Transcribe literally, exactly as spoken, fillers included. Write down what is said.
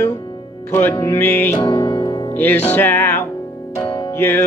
Put me is how you.